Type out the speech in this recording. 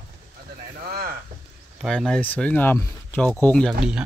มาแต่ไหนเนาะ ภายในสวยงามจอโค้งอย่างดีฮะ